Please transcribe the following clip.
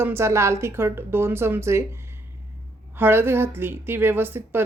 चमचा लाल तिखट, 2 चमचे हळद घातली, ती व्यवस्थित.